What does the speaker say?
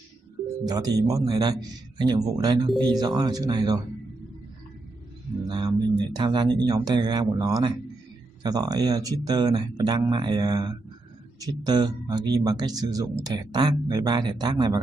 Đó thì bot này đây, cái nhiệm vụ đây nó ghi rõ ở chỗ này rồi, là mình để tham gia những cái nhóm Telegram của nó này, theo dõi Twitter này và đăng lại Twitter và ghi bằng cách sử dụng thẻ tag đấy, ba thẻ tag này. Và.